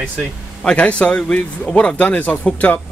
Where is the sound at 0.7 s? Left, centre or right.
Centre.